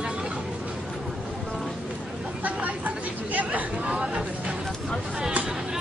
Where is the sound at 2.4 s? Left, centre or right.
Right.